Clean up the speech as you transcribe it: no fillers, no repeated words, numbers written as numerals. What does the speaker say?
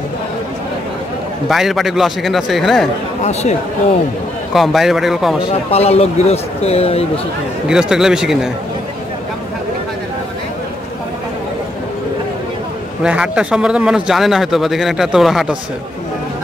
বাইরের পাটিগুলো আসে এখানে, আছে এখানে আসে কম কম, বাইরের পাটিগুলো কম আসে। পালার লোক গৃহস্থ এই বেশি কিনে, গৃহস্থগুলো বেশি কিনে। মানে হাটটা সম্পর্কে মানুষ জানে না হয়তো বা, এখানে একটা এত বড় হাট আছে।